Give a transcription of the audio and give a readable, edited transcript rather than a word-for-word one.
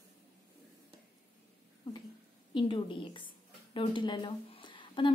Okay, into dx. ഡൗട്ടില്ലല്ലോ. അപ്പം.